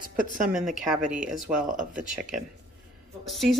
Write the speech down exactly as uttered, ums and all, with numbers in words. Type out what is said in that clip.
Put some in the cavity as well of the chicken. Season.